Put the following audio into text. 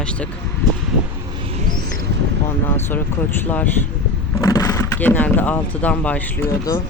Açtık. Ondan sonra koçlar genelde 6'dan başlıyordu.